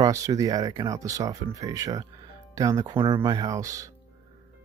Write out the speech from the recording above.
Cross through the attic and out the soffit and fascia, down the corner of my house.